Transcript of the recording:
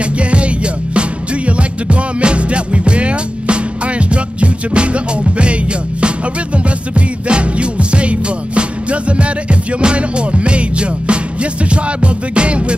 Yeah, hey, do you like the garments that we wear? I instruct you to be the obeyer. A rhythm recipe that you'll savor. Doesn't matter if you're minor or major. Yes, the tribe of the game with.